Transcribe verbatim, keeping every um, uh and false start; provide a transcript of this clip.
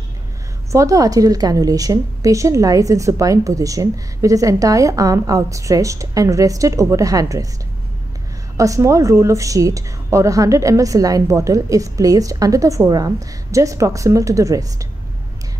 For the arterial cannulation, patient lies in supine position with his entire arm outstretched and rested over a handrest. A small roll of sheet or a hundred milliliter saline bottle is placed under the forearm just proximal to the wrist.